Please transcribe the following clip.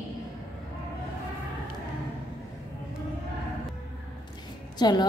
ચલો.